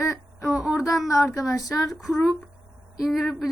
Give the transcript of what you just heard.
Oradan da arkadaşlar kurup indirip.